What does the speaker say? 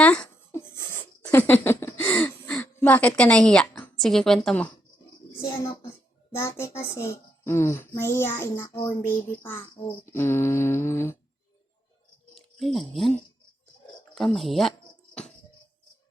Bakit ka nahihiya? Sige, kwento mo. Kasi ano, dati kasi, mahiyain ako, yung baby pa ako. Okay lang yan. Huwag ka mahiya.